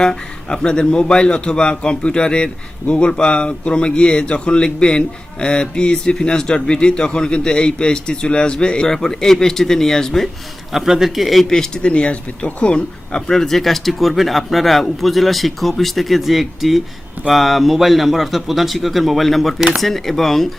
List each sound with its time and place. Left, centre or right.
0.0 s speech: centre
10.7 s a man's voice: centre
11.8 s speech: left; by 20.5 s centre